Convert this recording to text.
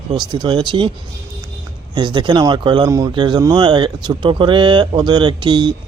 উপস্থিত হয়েছি। এই দেখেন, আমার কয়লার মুরগির জন্য ছোট্ট করে ওদের একটি।